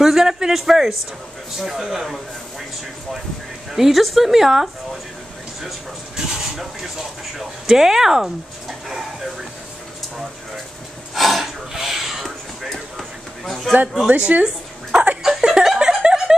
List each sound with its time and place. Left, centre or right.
0.0 s a woman's voice: centre
3.7 s a woman's voice: centre
6.1 s dog: centre
7.3 s speech: centre
11.1 s a sound: centre
12.6 s a sound: centre
13.7 s a man's voice: centre
14.0 s speech: right
15.2 s laughter: centre